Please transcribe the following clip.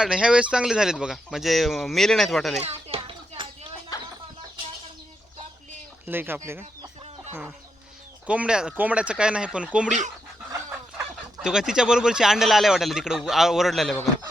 ह्या वेळेस चांगले झालेत बघा, म्हणजे मेले नाहीत वाटायला. लय कापले का? हां, कोंबड्याचं काय नाही, पण कोंबडी तो काय तिच्या बरोबरची अंड्याला आल्या वाटायला, तिकडं ओरडलेलं बघा.